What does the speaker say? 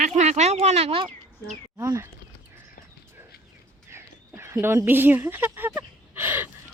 หนักหนักแล้วพ่อหนักแล้ว แล้วนะ โดนบีบ